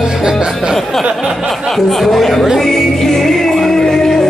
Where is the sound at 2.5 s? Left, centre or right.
Centre.